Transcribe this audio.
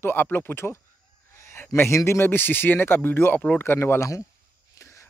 तो आप लोग पूछो। मैं हिंदी में भी CCNA का वीडियो अपलोड करने वाला हूँ।